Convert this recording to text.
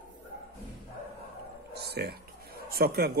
Certo. Só que agora